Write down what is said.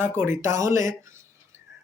করি, তাহলে।